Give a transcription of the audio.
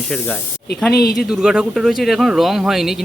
গায়ে। এখানে এই যে দুর্গা ঠাকুরটা রয়েছে, এটা এখন রং হয়নি।